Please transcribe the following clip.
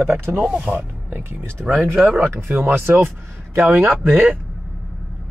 Back to normal height. Thank you, Mr. Range Rover. I can feel myself going up there.